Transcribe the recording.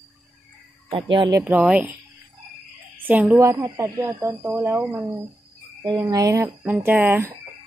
ตัดยอดเรียบร้อย เสี่ยงดูว่าถ้าตัดยอดตอนโตแล้วมัน จะยังไงนะครับ มันจะ